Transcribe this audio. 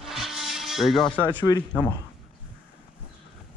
Ready to go outside, sweetie? Come on.